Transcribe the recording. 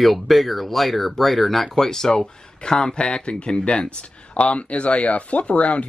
Feel bigger, lighter, brighter, not quite so compact and condensed. As I flip around